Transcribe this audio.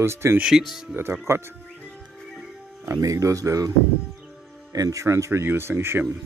Those tin sheets that are cut and make those little entrance reducing shim.